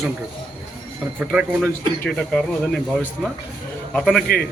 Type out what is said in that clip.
ఉంటాడు. తన Twitter account నుంచి ట్వీట్ చేయడం కారణం అదని నేను భావిస్తున్నా. అతనికి.